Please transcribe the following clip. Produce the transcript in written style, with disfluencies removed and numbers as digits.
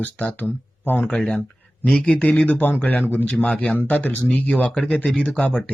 తుమ్ పవన్ కళ్యాణ్. నీకే తెలీదు పవన్ కళ్యాణ్ గురించి, మాకు అంతా తెలుసు, నీకు ఒక్కడికే తెలియదు కాబట్టి.